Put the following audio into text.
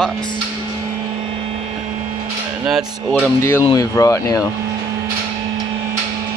And that's what I'm dealing with right now.